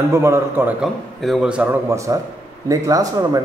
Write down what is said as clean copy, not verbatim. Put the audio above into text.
அன்பு மாணவர்களுக்கு வணக்கம். இது உங்கள் சரவணகுமார் சார். இன்னைக்கு கிளாஸில் நம்ம